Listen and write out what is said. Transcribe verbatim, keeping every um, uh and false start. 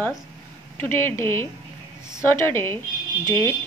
Today day Saturday, date.